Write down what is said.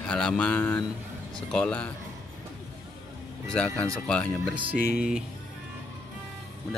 Halaman sekolah, usahakan sekolahnya bersih.